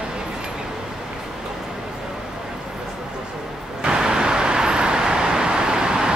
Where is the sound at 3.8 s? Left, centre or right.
Centre.